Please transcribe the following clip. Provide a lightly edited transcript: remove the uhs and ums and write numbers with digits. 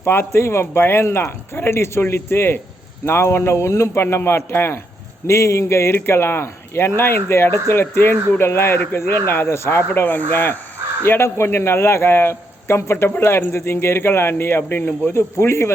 பார்த்து இவன் பயந்தான். கரடி சொல்லித்து, நான் உன்னை ஒன்றும் பண்ண மாட்டேன், நீ இங்கே இருக்கலாம், ஏன்னா இந்த இடத்துல தேன் கூடெல்லாம் இருக்குது, நான் அதை சாப்பிட வந்தேன், இடம் கொஞ்சம் நல்லா கம்ஃபர்டபுளாக இருந்தது, இங்கே இருக்கலாம் நீ அப்படின்னும் போது புலி.